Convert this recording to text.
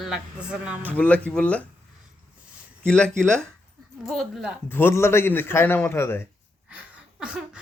লাগতেছে না। কি বললা, কি বললা? কিলা কিলা? বদলা। ভোদলাটা কি খায় না মাথা দেয়?